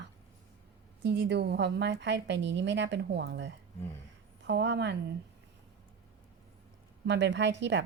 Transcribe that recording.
จริงๆดูเพราะไพ่ใบนี้นี่ไม่น่าเป็นห่วงเลย อืม เพราะว่ามันเป็นไพ่ที่แบบ